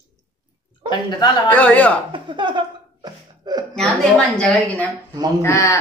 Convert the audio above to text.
എന്റെ തല. ഞാൻ ദേ മഞ്ച കഴിക്കണേ.